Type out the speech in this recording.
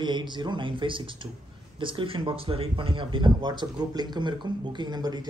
809562. Description பாக்ஸில் read பண்ணிங்க அப்படின்னா வாட்ஸ்அப் குரூப் லிங்க்கும் இருக்கும், booking number details.